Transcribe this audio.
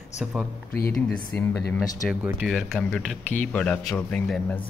So for creating this symbol, you must go to your computer keyboard after opening the MS